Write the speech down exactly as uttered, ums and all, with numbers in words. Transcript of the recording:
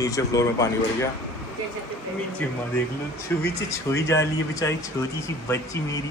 नीचे फ्लोर में पानी भर गया। नीचे माँ देख लो, छुई से छुई जा रही है बेचारी छोटी सी बच्ची मेरी।